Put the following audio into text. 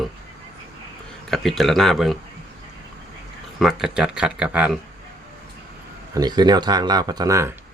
กับพิจารณาเบิง มักกระจัดขัดกระพาน อันนี้คือแนวทางลาวพัฒนา